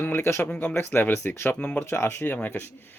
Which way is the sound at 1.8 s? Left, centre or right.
Left.